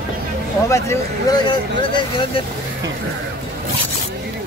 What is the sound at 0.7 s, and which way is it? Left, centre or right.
Speech, centre.